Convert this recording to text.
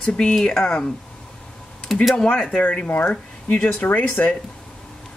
To be, if you don't want it there anymore, you just erase it.